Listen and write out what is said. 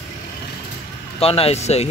Con này sở hữu.